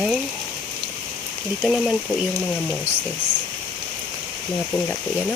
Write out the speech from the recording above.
Dito naman po yung mga mosses. Mga punla po yan.